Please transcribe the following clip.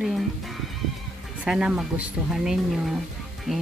Sana magustuhan ninyo.